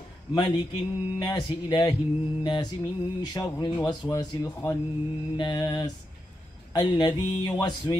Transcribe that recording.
ملك الناس، إله الناس، من شر الوسواس الخناس، الذي يوسوس.